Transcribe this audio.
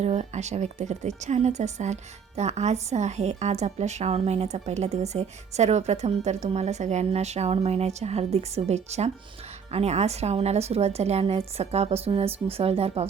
आशा व्यक्त करते छानच असाल. तर आज आपला श्रावण महिन्याचा पहिला दिवस आहे. सर्वप्रथम तर तुम्हाला सगळ्यांना श्रावण महिन्याच्या हार्दिक शुभेच्छा. आणि आज श्रावणाला सुरुवात झाली आणि सकाळपासूनच मुसळधार पाऊस.